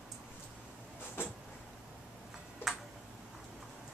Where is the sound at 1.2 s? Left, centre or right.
Left.